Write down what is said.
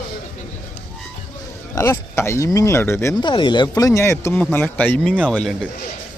നല്ല ടൈമിങ്ങിലാണ് ഇത്. എന്താ അറിയില്ല, എപ്പോഴും ഞാൻ എത്തുമ്പോൾ നല്ല ടൈമിങ് ആവലുണ്ട്.